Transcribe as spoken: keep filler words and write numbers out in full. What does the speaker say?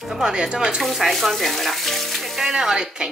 咁我哋就將佢沖洗乾淨佢啦。隻雞咧，我哋擎。